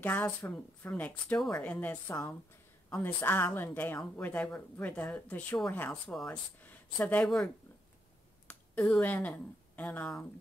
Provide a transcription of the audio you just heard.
Guys from next door in this on this island down where they were, where the shore house was. So they were oohing and